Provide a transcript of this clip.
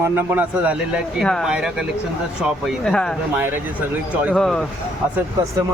पण असं झालेलं आहे की मायरा कलेक्शनचं शॉप आहे इथे, सगळं मायराची सगळी चॉईस असं कस्टमर.